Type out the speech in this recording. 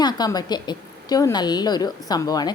ആക്കാൻ പറ്റിയ ഏറ്റവും നല്ലൊരു സംഭവമാണ്.